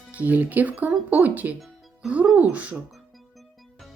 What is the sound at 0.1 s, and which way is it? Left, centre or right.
Speech, right.